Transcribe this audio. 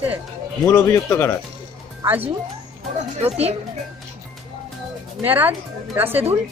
মূল অভিযুক্ত কারা? আজু, লতিফ, মেরাজ, রাশেদুল।